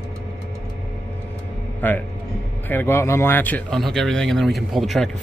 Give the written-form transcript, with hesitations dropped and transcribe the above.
All right, I gotta go out and unlatch it, unhook everything, and then we can pull the tractor